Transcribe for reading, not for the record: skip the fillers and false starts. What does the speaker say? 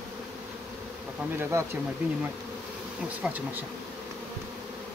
La familia dat cel mai bine noi o să facem așa.